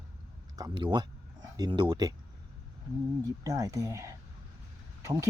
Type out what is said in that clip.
กำอยู่วะดินดูดดิ หยิบได้แต่ ชมคลิป